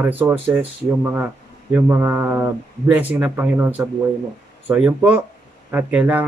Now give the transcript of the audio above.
Resources, yung mga blessing ng Panginoon sa buhay mo. So, yun po. At kailangan